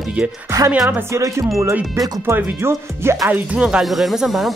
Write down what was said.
دیگه. همین الان پس یه like مولایی بکوب پای ویدیو، یه علی جون قلب قرمزم برام.